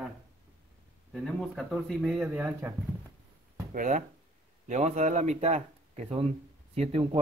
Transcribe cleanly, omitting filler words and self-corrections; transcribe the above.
Tenemos 14 y media de ancha, ¿verdad? Le vamos a dar la mitad, que son 7 1/4.